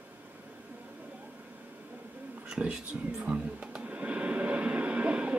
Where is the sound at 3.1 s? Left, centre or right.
Right.